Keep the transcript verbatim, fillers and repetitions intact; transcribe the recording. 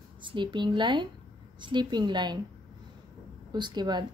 Sleeping line, sleeping line, उसके बाद।